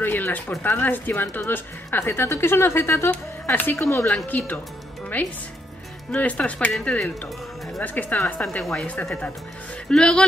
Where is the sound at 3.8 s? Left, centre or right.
Left.